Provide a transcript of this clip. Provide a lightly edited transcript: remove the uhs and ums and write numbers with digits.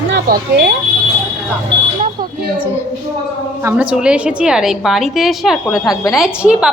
না পকে, না পকে। আমরা চলে এসেছি, আর এই বাড়িতে এসে আর করে থাকবে না। এই ছি।